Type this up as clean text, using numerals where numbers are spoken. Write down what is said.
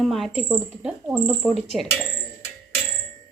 മാറ്റി കൊടുത്തിട്ട് ഒന്ന് പൊടിച്ചെടുക്കാം.